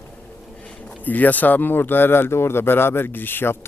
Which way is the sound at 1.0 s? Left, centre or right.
Left.